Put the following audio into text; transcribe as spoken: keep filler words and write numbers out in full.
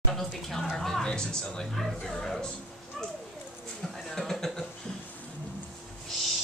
Don't know if they count our bedroom. Makes it sound like you have a bigger house. I know.